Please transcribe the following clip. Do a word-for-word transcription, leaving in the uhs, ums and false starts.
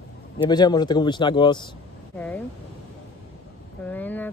Nie będziemy może tego mówić na głos. Okej. Kolejne.